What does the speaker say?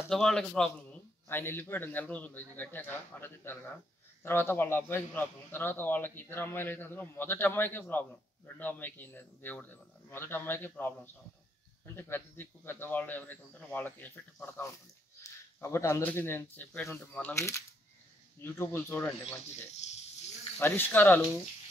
పెద్దవాళ్ళకి ప్రాబ్లము, ఆయన వెళ్ళిపోయాడు నెల రోజుల్లో ఇది కట్టాక అడ్డదిడ్డాలుగా. తర్వాత వాళ్ళ అబ్బాయికి ప్రాబ్లం, తర్వాత వాళ్ళకి ఇద్దరు అమ్మాయిలు అయితే అందులో మొదటి అమ్మాయికే ప్రాబ్లం, రెండో అమ్మాయికి ఏం లేదు, దేవుడి దేవుడు. మొదటి అమ్మాయికే ప్రాబ్లమ్స్ రావడం అంటే పెద్ద దిక్కు పెద్దవాళ్ళు ఎవరైతే ఉంటారో వాళ్ళకి ఎఫెక్ట్ పడతా ఉంటుంది. కాబట్టి అందరికీ నేను చెప్పేటువంటి మనవి, యూట్యూబ్లు చూడండి మంచిదే, పరిష్కారాలు.